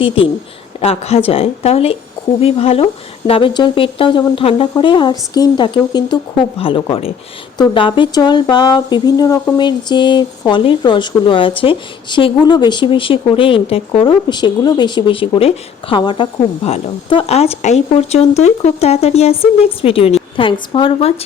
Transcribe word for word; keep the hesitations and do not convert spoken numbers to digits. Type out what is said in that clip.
প্রতিদিন রাখা যায় তাহলে খুবই ভালো। ডাবের জল পেটটাও যেমন ঠান্ডা করে আর স্কিনটাকেও কিন্তু খুব ভালো করে। তো ডাবের জল বা বিভিন্ন রকমের যে ফলের রসগুলো আছে সেগুলো বেশি বেশি করে ইনটেক করো, সেগুলো বেশি বেশি করে খাওয়াটা খুব ভালো। তো আজ এই পর্যন্তই, খুব তাড়াতাড়ি আসছি নেক্সট ভিডিও নিয়ে। Thanks for watching.